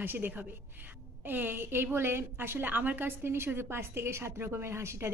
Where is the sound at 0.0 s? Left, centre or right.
Right.